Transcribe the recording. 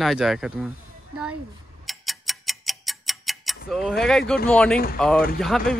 ना जाएगा तुम्हें। नहीं। So hey guys, good morning. और यहाँ पे।